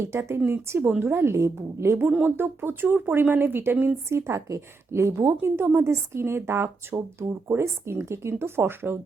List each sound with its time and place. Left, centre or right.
0.0 s speech: right